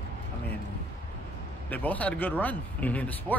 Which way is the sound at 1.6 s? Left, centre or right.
Centre.